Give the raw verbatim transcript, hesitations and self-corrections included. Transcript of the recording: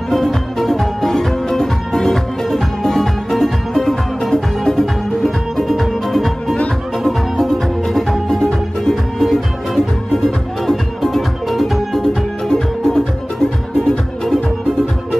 (no speech)